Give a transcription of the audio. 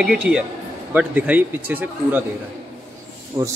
ही है, बट दिखाई पीछे से पूरा दे रहा है। और।